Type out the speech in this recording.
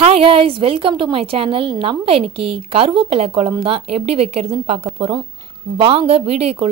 Hi guys, welcome to my channel. நம்ம இன்னைக்கு கருவேப்பிலை குழம்பு தான் எப்படி வைக்கிறதுன்னு பார்க்க போகிறோம். வாங்க வீடியோக்குள்ள.